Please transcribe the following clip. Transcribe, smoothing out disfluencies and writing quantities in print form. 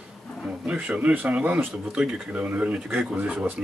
Вот. Ну и все. Ну и самое главное, чтобы в итоге, когда вы навернете гайку, вот здесь у вас не